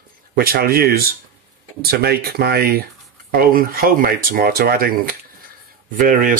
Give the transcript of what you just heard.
which I'll use to make my own homemade tomato, adding various